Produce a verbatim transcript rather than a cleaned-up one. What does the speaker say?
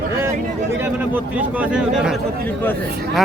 এটা বলে বত্রিশ আছে, ওটা বলে ছত্রিশ আছে। হ্যাঁ।